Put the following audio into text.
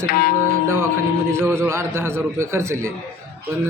दवाखान्यामध्ये जवळजवळ 8-10 हजार रुपये खर्चले, पण.